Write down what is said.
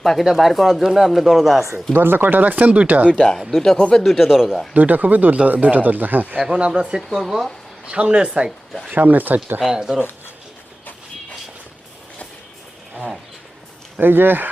পাখিটা বাইর করার জন্য আপনার দরজা আছে। দরজা কয়টা রাখছেন? দুইটা। দুইটা, দুইটা খোপের দুইটা দরজা। দুইটা খুবই দুইটা দরজা, হ্যাঁ। এখন আমরা সেট করব সামনের সাইডটা। সামনের সাইডটা। হ্যাঁ, ধরো। হ্যাঁ। এই যে।